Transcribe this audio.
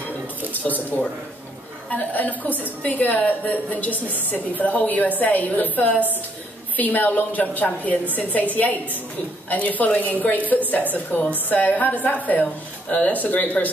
For support. And of course, it's bigger than just Mississippi, for the whole USA. You were the first female long jump champion since '88, and you're following in great footsteps, of course. So how does that feel? That's a great person.